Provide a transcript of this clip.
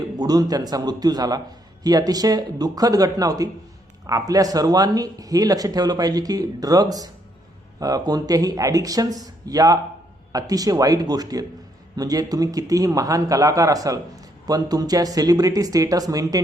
बुडून त्यांचा मृत्यू झाला. ही अतिशय दुःखद घटना होती. आपल्या सर्वांनी हे लक्ष ठेवलं पाहिजे की ड्रग्ज, कोणत्याही ॲडिक्शन्स या अतिशय वाईट गोष्टी आहेत. म्हणजे तुम्ही कितीही महान कलाकार असाल, पण तुमच्या celebrity status maintain.